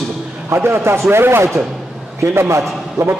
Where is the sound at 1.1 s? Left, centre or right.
Right.